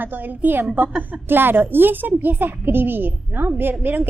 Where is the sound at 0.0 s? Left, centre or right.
Right.